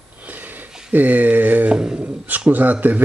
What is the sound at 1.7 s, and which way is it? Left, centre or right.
Speech, centre.